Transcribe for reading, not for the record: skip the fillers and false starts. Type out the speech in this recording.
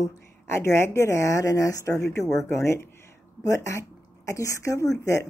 I dragged it out and I started to work on it, but I discovered that